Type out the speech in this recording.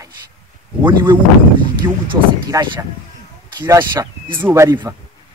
Uwo niwe wuguruye igihugu cyose kirasha, kirasha izuba riva.